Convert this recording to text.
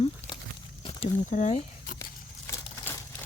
จุ่มนี้เท่าไหร่